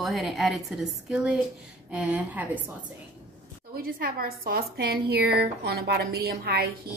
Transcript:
Go ahead and add it to the skillet and have it sauteed. So we just have our saucepan here on about a medium-high heat.